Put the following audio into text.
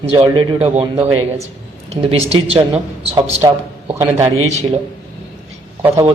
যে অলরেডি ওটা বন্ধ হয়ে গেছে, কিন্তু বৃষ্টির জন্য সব স্টাফ ওখানে দাঁড়িয়েই ছিল। কথা।